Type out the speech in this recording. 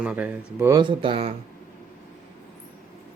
होणार आहेस? बस आता.